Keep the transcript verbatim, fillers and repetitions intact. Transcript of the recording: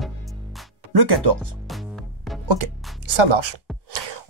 Le quatorze. Ok, ça marche.